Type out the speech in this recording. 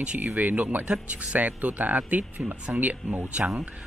Anh chị về nội ngoại thất chiếc xe Toyota Altis phiên bản xăng điện màu trắng.